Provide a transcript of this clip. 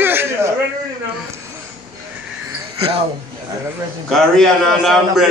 Yo. Korean and umbrella.